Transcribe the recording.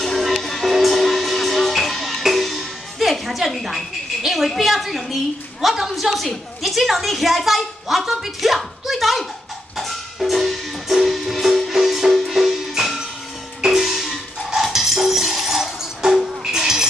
你会徛这擂台，因为边仔这两字，我都毋相信。你这两字起来知，我准备跳对台。